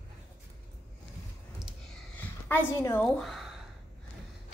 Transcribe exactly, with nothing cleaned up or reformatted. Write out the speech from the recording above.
As you know,